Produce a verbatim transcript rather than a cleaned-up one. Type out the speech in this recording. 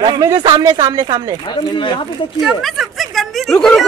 लक्ष्मी जी सामने सामने सामने। मैडम जी यहाँ पे देखिए। जब मैं सबसे गंदी रुको रुको।